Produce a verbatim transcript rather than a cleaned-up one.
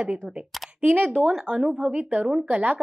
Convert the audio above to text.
देत होते. तिने दोन अनुभवी तरुण कलाकार.